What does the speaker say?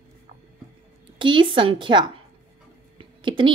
की संख्या कितनी?